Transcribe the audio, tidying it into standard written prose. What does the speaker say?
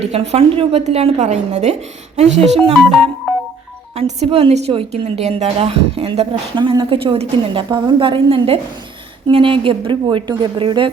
Fund രൂപത്തിലാണ് പറയുന്നത്. അതിനുശേഷം നമ്മുടെ അൻസിബ വന്ന് ചോദിക്കുന്നുണ്ട്, എന്താടാ എന്താ പ്രശ്നം എന്നൊക്കെ ചോദിക്കുന്നുണ്ട്. അപ്പോൾ അവൻ പറയുന്നുണ്ട്, ഇങ്ങനെ ഗബ്രി പോയിട്ടും ഗബ്രിയുടെ